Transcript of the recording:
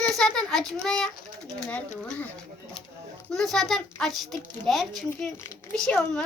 Zaten açmaya... Nerede o? Bunu zaten açtık bile. Çünkü bir şey olmaz.